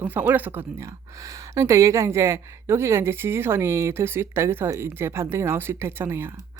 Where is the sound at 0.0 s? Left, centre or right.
Right.